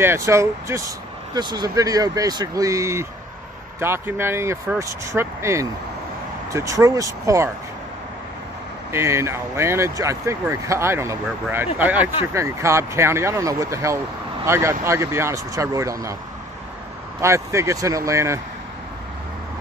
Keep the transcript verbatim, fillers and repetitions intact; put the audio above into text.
Yeah, so just, this is a video basically documenting a first trip in to Truist Park in Atlanta. I think we're in, I don't know where we're at. I, I think in Cobb County. I don't know what the hell. I got, I could be honest, which I really don't know. I think it's in Atlanta.